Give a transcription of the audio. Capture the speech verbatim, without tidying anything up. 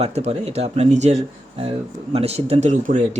বাড়তে পারে, এটা আপনার নিজের মানে সিদ্ধান্তের উপরে।